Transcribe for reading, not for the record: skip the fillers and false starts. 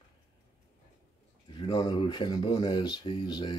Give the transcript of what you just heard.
If you don't know who Shannon Boone is, he's a